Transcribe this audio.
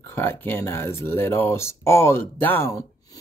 Kraken has let us all down.